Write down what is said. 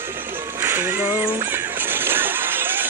There we go.